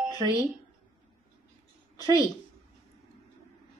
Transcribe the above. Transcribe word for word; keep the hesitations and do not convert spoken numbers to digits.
Three, three.